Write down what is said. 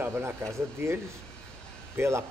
Estava na casa deles, pela